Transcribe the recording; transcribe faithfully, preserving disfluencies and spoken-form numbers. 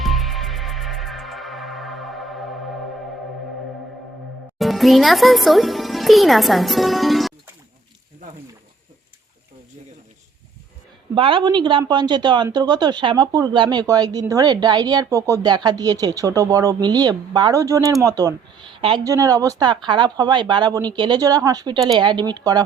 Green Asansol, clean Asansol. Barabani গ্রাম পঞ্চায়েতের অন্তর্গত শ্যামাপুর গ্রামে কয়েকদিন ধরে ডায়রিয়ার প্রকোপ দেখা দিয়েছে। ছোট বড় মিলিয়ে বারো জনের মতন। একজনের অবস্থা খারাপ হওয়ায় বারাবনি কেলেজোড়া হসপিটালে অ্যাডমিট করা।